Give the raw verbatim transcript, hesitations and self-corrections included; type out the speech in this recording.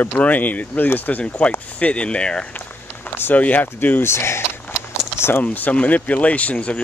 Brain. It really just doesn't quite fit in there. So you have to do some, some manipulations of your